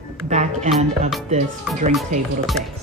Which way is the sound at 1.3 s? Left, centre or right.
Right.